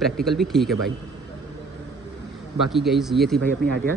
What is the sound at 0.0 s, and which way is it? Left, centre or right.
Speech, centre.